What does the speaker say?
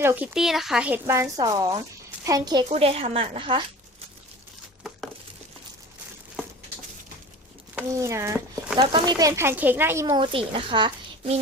Hello Kitty นะคะเฮดบาน2แพนเค้กกูเดทามะนะคะ นี่นะ แล้วก็มีเป็นแพนเค้กหน้าอีโมจินะคะมี